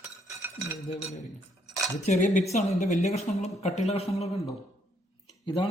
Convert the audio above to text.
ഇതേപോലെ ആയിരിക്കും. ഇത് ചെറിയ ബിറ്റ്സാണ്. ഇതിന്റെ വലിയ കഷ്ണങ്ങളും കട്ടിയുള്ള കഷ്ണങ്ങളൊക്കെ ഉണ്ടാവും. ഇതാണ്.